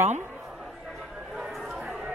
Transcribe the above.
Ram.